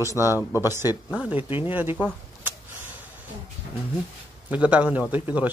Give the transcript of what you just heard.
Na babassit. Na, daytoy niya, di ko. Naggatangan niyo ito, pinura.